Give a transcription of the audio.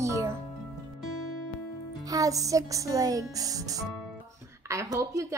Has 6 legs. I hope you